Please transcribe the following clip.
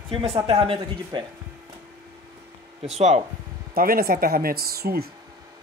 Filma esse aterramento aqui de perto. Pessoal, tá vendo esse aterramento sujo?